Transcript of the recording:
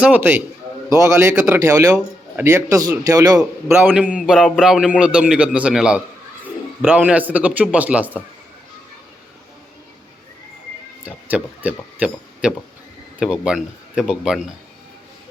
कसं होतंय दोघाला एकत्र ठेवल्यावर आणि एकटंच ठेवल्यावर? ब्राउनीमुळं दम निघत नसेल याला. ब्राउनी असते तर गपचूप बसला असता. ते बघ, ते बघ, ते बघ, ते बघ, ते बघ भांडणं, ते बघ भांडणं.